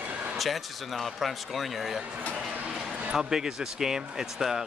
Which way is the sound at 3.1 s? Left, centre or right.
Centre.